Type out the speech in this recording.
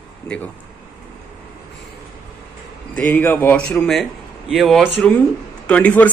देखो इनका वॉशरूम है, ये वॉशरूम 24।